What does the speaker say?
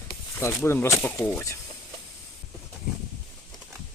Так, будемо розпаковувати.